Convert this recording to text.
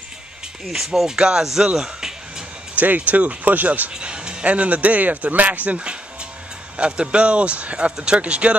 Eat Smoke Godzilla. Take two push-ups. Ending the day after maxing, after bells, after Turkish get-up.